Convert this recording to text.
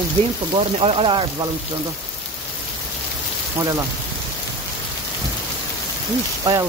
O vento agora, né? Olha a árvore balançando, ó. Olha lá. Ixi, olha.